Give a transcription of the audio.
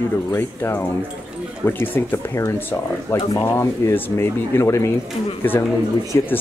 You to write down what you think the parents are. Like mom is maybe, you know what I mean? Because then when we get this.